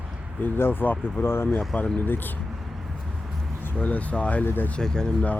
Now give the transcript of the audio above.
Biz de ufak bir program yapalım dedik. Şöyle sahili de çekelim de.